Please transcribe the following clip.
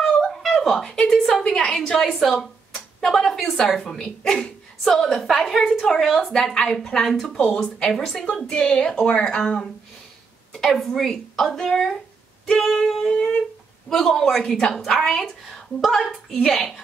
However, it is something I enjoy, so nobody feel sorry for me. So the 5 hair tutorials that I plan to post every single day or every other day, we're gonna work it out, all right? But yeah,